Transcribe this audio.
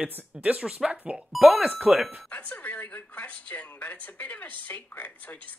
It's disrespectful. Bonus clip! That's a really good question, but it's a bit of a secret, so just